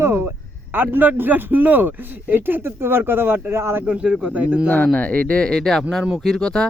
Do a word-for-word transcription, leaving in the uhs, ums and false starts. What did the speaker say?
R not not no, এটা তো তোমার কথাবার্তা, আর একজনের কথা এটা। না না, এটা এটা আপনার মুখের কথা।